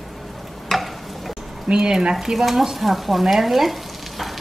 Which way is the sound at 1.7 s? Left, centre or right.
Right.